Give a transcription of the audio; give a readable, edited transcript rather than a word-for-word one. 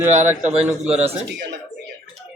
আর একটা বাইনোকুলার আছে।